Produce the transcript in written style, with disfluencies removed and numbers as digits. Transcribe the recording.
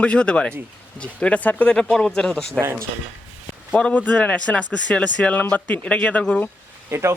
বেশি হতে পারে। জি। জি, তো এটা সেট করে এটা পরবর্তী যেটা দর্শক দেখেন। ইনশাআল্লাহ। পরবর্তী যেটা আসছেন আজকে সিরিয়ালের সিরিয়াল নাম্বার 3, এটা কি এটার গরু? এটাও।